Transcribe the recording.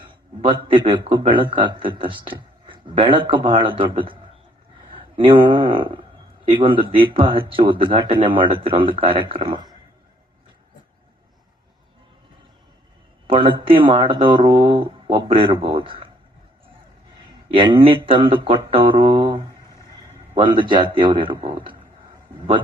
ಬತ್ತಿ ಬೇಕು, ಬೆಳಕಾಗ್ತೈತೆ ಅಷ್ಟೆ. ಬೆಳಕು ಬಹಳ ದೊಡ್ಡದು. ನೀವು ಈಗೊಂದು ದೀಪ ಹಚ್ಚಿ ಉದ್ಘಾಟನೆ ಮಾಡುತ್ತೀರ ಒಂದು ಕಾರ್ಯಕ್ರಮ, ಪಣತಿ ಮಾಡಿದವರು ಒಬ್ರು ಇರಬಹುದು, ಎಣ್ಣೆ ತಂದು ಕೊಟ್ಟವರು ಒಂದು ಜಾತಿಯವರು ಇರಬಹುದು.